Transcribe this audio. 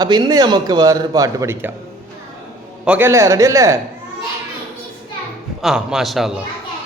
അപ്പം ഇന്ന് നമുക്ക് വേറൊരു പാട്ട് പഠിക്കാം. ഓക്കെ അല്ലേ? റെഡി അല്ലേ? ആ, മാഷാ അല്ലാ.